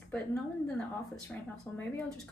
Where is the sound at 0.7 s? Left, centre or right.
Centre.